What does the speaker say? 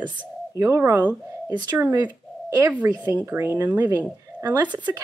Your role is to remove everything green and living, unless it's a